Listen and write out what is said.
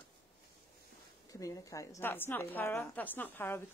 Communicate. That's not power. Like that's not power.